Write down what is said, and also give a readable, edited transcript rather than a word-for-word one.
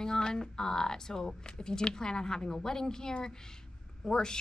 On. So if you do plan on having a wedding here or a